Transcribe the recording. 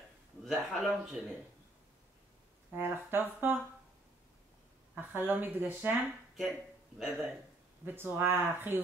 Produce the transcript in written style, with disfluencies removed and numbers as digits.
זה החלום שלי. היה לך טוב פה? החלום מתגשם? כן, ודאי. בצורה חיובית.